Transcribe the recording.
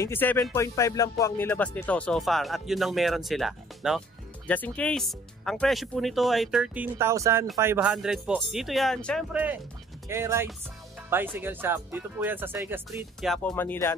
97.5 lang po ang nilabas nito so far at yun ang meron sila, no? Just in case, ang presyo po nito ay 13,500 po. Dito yan, syempre, kay Rides Bicycle Shop. Dito po yan sa Sega Street, Quiapo, Manila.